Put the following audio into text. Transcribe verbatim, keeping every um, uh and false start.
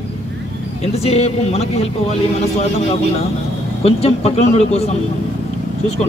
ఎంతసేపు మనకి హెల్ప్ అవ్వాలి, మన స్వార్థం కాకుండా కొంచెం పక్కన కోసం చూసుకోండి.